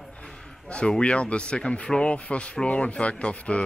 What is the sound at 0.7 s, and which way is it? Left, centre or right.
A man's voice, left.